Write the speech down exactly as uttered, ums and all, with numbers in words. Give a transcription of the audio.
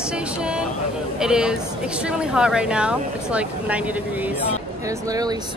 Station. It is extremely hot right now. It's like ninety degrees. It is literally